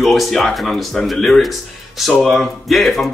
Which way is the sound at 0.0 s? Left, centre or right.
Centre.